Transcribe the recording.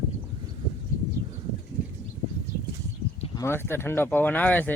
મસ્ત ઠંડો પવન આવે છે.